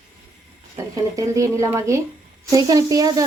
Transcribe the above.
তো এখানে তেল দিয়ে নিলাম আগে। তো এখানে পেঁয়াজ আর